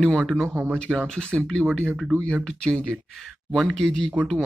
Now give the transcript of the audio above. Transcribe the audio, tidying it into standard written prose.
You want to know how much gram. So simply what you have to do, you have to change it. 1 kg equal to